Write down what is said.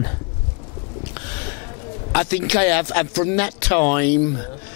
I think I have, and from that time,